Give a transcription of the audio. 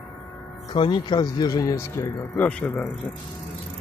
Konika Zwierzynieckiego. Proszę bardzo.